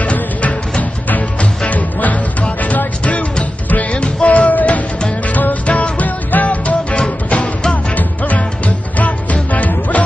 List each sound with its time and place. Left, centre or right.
0.0 s music: left
3.7 s music: left